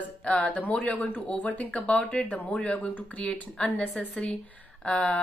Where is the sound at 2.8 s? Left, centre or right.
Left.